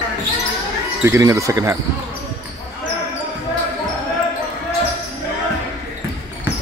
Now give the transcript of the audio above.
Beginning of the second half.